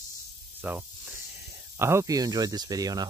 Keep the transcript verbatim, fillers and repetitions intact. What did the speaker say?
So I hope you enjoyed this video, and I